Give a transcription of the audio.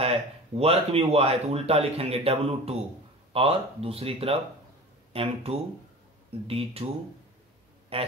है, वर्क भी हुआ है, तो उल्टा लिखेंगे W2 और दूसरी तरफ M2 D2।